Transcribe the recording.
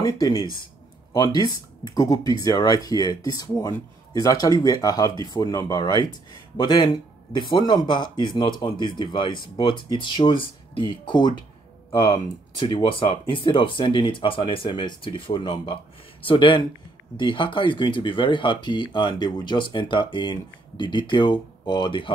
Funny thing is, on this Google Pixel right here, this one is actually where I have the phone number, right? But then the phone number is not on this device, but it shows the code to the WhatsApp instead of sending it as an SMS to the phone number. So then the hacker is going to be very happy and they will just enter in the detail or the